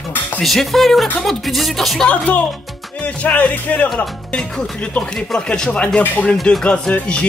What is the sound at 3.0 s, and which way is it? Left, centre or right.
Music, left.